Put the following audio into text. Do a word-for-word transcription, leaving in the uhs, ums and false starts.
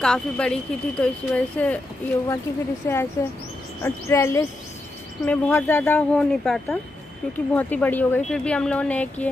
काफ़ी बड़ी की थी, तो इसी वजह से ये हुआ कि फिर इसे ऐसे ट्रेलिस में बहुत ज़्यादा हो नहीं पाता क्योंकि बहुत ही बड़ी हो गई। फिर भी हम लोगों ने एक ये।